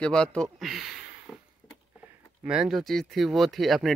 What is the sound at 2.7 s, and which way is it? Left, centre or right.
Speech, centre.